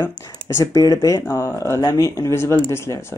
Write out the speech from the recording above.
जैसे पेड़ पे, let me invisible this layer, sorry.